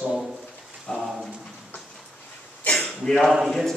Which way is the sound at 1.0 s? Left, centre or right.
Centre.